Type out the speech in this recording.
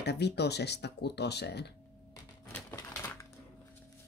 Vitosesta kutoseen.